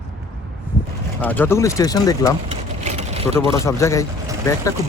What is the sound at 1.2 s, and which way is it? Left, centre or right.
Speech, centre.